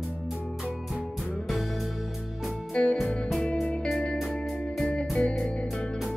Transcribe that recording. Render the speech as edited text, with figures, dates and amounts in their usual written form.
(no speech)